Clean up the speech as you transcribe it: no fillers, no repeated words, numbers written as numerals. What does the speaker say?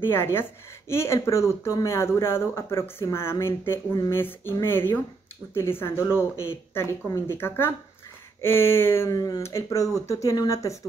Diarias y el producto me ha durado aproximadamente un mes y medio utilizándolo tal y como indica acá. El producto tiene una textura